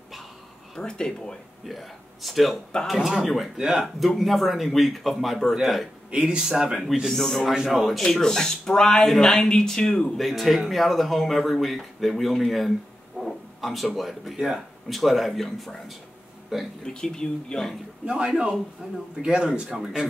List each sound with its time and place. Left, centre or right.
0.7 s speech: centre
1.7 s a man's voice: centre
3.5 s speech: centre
3.8 s a man's voice: centre
6.0 s speech: centre
7.1 s a man's voice: centre
7.5 s a man's voice: centre
8.0 s speech: centre
10.1 s a man's voice: centre
16.5 s speech: centre
16.8 s speech: centre
18.0 s speech: right